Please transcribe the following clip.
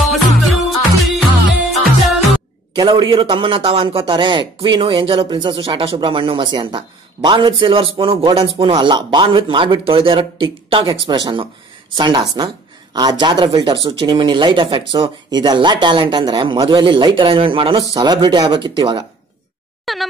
ಕೆಲವು ಹುಡುಗಿರು ತಮ್ಮನ್ನ ತಾವ ಅನ್ಕೋತಾರೆ ಕ್ವೀನು, ಏಂಜಲು, ಪ್ರಿನ್ಸಸ್, ಶಾಟಾ ಶುಭ್ರ, ಮಣ್ಣು ಮಸಿ ಅಂತ. Born with silver spoon, golden spoon ಅಲ್ಲ, ಬಾರ್ನ್ ವಿತ್ ಮಾಡ್ಬಿಟ್ಟು ತೊಳೆದೇ ಇರೋ tick talk expression, ಸಂಡಾಸ್ನ ಆ ಜಾತ್ರೆ ಫಿಲ್ಟರ್ಸು, ಚಿಣಿಮಿಣಿ ಲೈಟ್ ಎಫೆಕ್ಟ್ಸು, ಇದೆಲ್ಲ ಟ್ಯಾಲೆಂಟ್ ಅಂದ್ರೆ ಮದುವೆಯಲ್ಲಿ ಲೈಟ್ ಅರೇಂಜ್ಮೆಂಟ್ ಮಾಡೋನು ಸೆಲೆಬ್ರಿಟಿ ಆಗ್ಬೇಕಿತ್ತು ಇವಾಗ. ನಮ್ಮ.